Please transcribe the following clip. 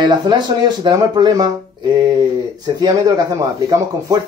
En la zona de sonido, si tenemos el problema, sencillamente lo que hacemos es aplicamos con fuerza.